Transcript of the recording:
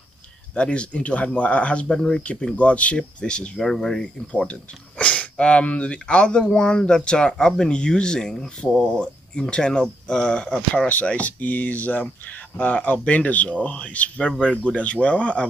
That is into animal husbandry, keeping God's sheep. This is very, very important. The other one that I've been using for internal parasites is albendazole. It's very, very good as well.